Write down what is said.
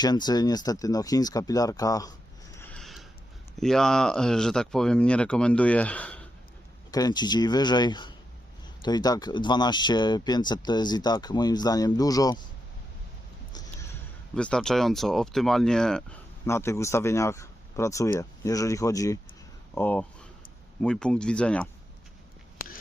Tysięcy, niestety no chińska pilarka. Ja, że tak powiem, nie rekomenduję kręcić jej wyżej. To i tak 12 500 to jest i tak moim zdaniem dużo. Wystarczająco, optymalnie na tych ustawieniach pracuję, jeżeli chodzi o mój punkt widzenia.